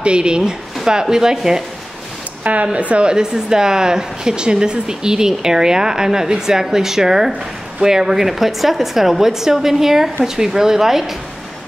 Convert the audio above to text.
Dating, but we like it. So this is the kitchen. This is the eating area. I'm not exactly sure where we're gonna put stuff. It's got a wood stove in here, which we really like.